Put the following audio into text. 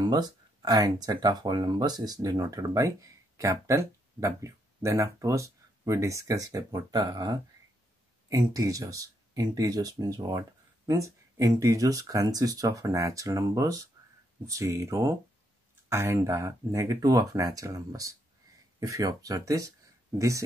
Numbers, and set of whole numbers is denoted by capital W. Then afterwards we discussed about integers. Integers means what? Means integers consist of natural numbers, 0 and negative of natural numbers. If you observe this, this